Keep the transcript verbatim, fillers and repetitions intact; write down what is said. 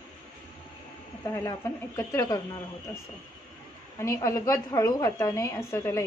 आता ह्याला आपण एकत्र करणार आहोत असं, आणि अलगद हळू हाताने असं त्याला.